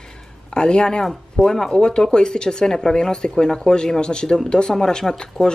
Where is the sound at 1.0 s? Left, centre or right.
Centre.